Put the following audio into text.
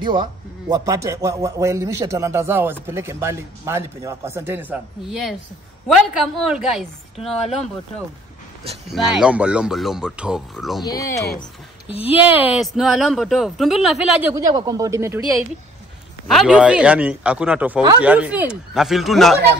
Wapate waelimishe talanta zao, wazipeleke mbali mahali penye wako. Asanteni sana. Yes. Welcome all guys. Tunawalombo tov. Bye. Lombo lombo lombo tov lombo tov. Yes, no alombo tov. Tumbili, na feel aje kuja kwa compound imetulia hivi? How do you feel? Unajua, yani hakuna tofauti How do you yani feel? Na feel tu na.